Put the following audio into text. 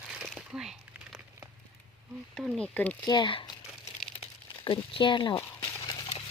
โอ้ย ต้นนี้เกินแก่ เกินแก่แล้ว